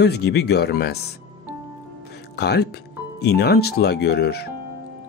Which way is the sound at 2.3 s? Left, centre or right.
Left.